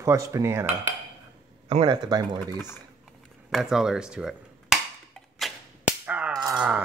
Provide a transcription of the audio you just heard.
Plush banana. I'm gonna have to buy more of these. That's all there is to it. Ah!